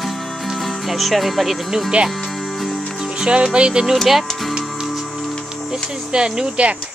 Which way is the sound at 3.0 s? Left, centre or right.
Centre.